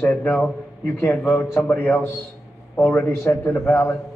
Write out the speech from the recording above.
Said, no, you can't vote. Somebody else already sent in a ballot.